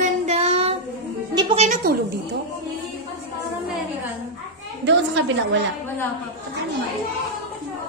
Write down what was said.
Ganda. Hindi po kayo natulog dito? Si Pastora Mary Ann. Doon sa kabila, wala. Wala pa. Ano?